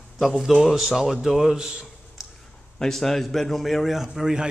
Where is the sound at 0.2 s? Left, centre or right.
Centre.